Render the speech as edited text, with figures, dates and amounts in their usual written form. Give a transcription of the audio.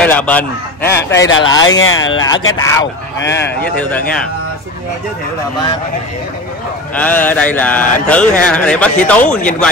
Đây là Bình, đây là Lợi nha, là ở cái tàu. Giới thiệu từ nha. Xin giới thiệu là ba. Ở đây là anh Thứ ha, ở đây bác sĩ Tú nhìn qua.